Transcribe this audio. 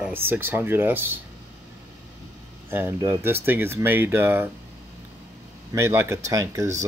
600S, and this thing is made like a tank. Is